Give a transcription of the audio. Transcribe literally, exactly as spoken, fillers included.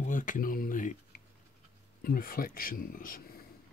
Working on the reflections.